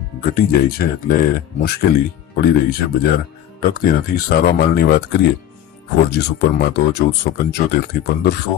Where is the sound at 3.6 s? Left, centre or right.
Left.